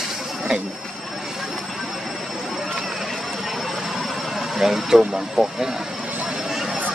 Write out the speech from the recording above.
យ៉ាងចូលមកប៉ុកនេះ។